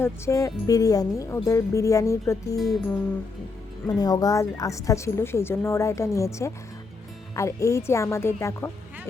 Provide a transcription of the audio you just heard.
হচ্ছে বিরিয়ানি। ওদের বিরিয়ানির প্রতি মানে অগাধ আস্থা ছিল, সেই জন্য ওরা এটা নিয়েছে। আর এই যে আমাদের দেখো।